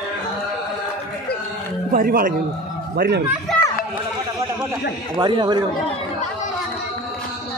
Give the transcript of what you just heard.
വരി വളഞ്ഞു വരി വരി വരി.